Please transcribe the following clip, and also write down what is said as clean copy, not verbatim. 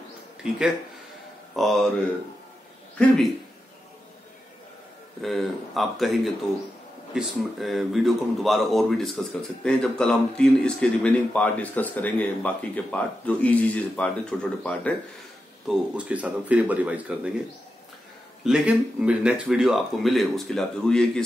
ठीक है। और फिर भी आप कहेंगे तो इस वीडियो को हम दोबारा और भी डिस्कस कर सकते हैं, जब कल हम तीन इसके remaining part discuss करेंगे, बाकी के पार्ट जो इजी इजी से पार्ट है, छोटे छोटे पार्ट है, तो उसके साथ हम फिर एक बार रिवाइज कर देंगे। लेकिन मेरे नेक्स्ट वीडियो आपको मिले उसके लिए आप जरूर ये कि।